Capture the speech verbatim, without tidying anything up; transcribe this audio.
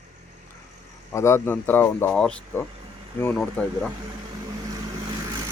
ಅದಾದ ನಂತರ ಒಂದು ಹಾರ್ಸ್ದು ನೀವು ನೋಡ್ತಾ ಇದ್ದೀರಾ.